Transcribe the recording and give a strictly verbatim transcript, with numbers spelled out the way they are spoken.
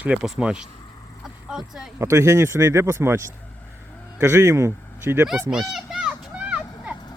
Хліб посмачити. А, оце. А той геній, що не йде посмачити? Кажи йому, чи йде посмачити.